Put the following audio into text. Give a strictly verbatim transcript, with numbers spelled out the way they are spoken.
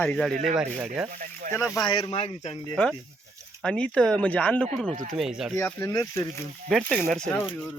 भारी झाड आहे, लय भारी झाड आहे, हा. त्याला बाहेर मागणी चांगली हा? असते. आणि इथं म्हणजे आणलं कुठून होतं तुम्ही हे झाड? ते आपल्या नर्सरीतून. भेटतं का नर्सरी? राहुरीवरून.